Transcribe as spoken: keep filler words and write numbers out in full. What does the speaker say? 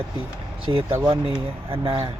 ติเชตวเนอนา